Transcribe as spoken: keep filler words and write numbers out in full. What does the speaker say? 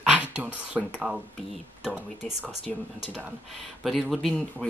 I don't think I'll be done with this costume until then, but it would be really.